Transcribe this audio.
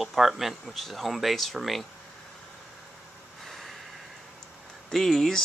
Apartment, which is a home base for me. These